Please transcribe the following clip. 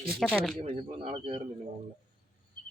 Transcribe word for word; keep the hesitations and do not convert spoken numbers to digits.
എനിക്കതല്ല. ഇനിയിപ്പോ നാളെ കയറില്ല മുകളിൽ.